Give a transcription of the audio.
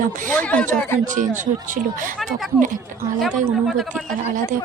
আর যখন চেঞ্জ হচ্ছিল তখন একটা আলাদাই অনুভূতি আর আলাদা।